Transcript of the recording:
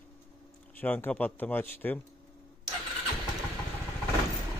Şu an kapattım, açtım.